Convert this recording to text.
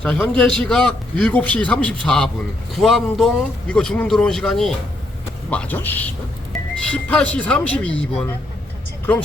자, 현재 시각 7시 34분. 구암동 이거 주문 들어온 시간이 맞아? 18시 32분. 그럼.